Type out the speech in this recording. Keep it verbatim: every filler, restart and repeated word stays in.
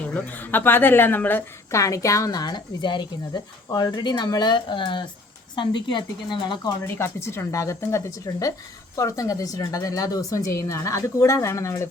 ഉള്ളൂ. അപ്പോൾ അതെല്ലാം നമ്മൾ കാണിക്കാമെന്നാണ് വിചാരിക്കുന്നത്. ഓൾറെഡി നമ്മൾ സന്ധ്യയ്ക്ക് കത്തിക്കുന്ന വിളക്ക് ഓൾറെഡി കത്തിച്ചിട്ടുണ്ട്. അകത്തും കത്തിച്ചിട്ടുണ്ട്, പുറത്തും കത്തിച്ചിട്ടുണ്ട്. അതെല്ലാ ദിവസവും ചെയ്യുന്നതാണ്. അത് കൂടാതാണ് നമ്മൾ.